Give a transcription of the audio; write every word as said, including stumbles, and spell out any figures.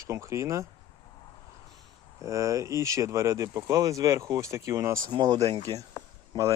Хріна. Е, І ще два ряди поклали зверху. Ось такі у нас молоденькі.